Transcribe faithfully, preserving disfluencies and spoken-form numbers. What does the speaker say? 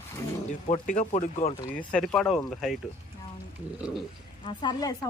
ఇది పొట్టిగా పొడుగ్గా ఉంటుంది, ఇది సరిపడా ఉంది హైట్. అవును. ఆ, సర్లే.